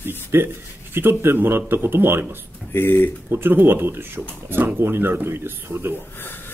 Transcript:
行って引き取ってもらったこともあります。へえ。こっちの方はどうでしょうか。参考になるといいです。それでは。